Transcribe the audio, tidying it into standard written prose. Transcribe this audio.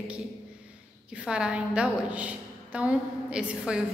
Aqui, que fará ainda hoje. Então, esse foi o